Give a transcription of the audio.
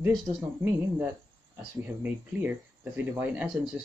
This does not mean that, as we have made clear, that the divine essence is